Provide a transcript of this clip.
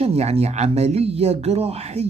يعني عملية جراحية.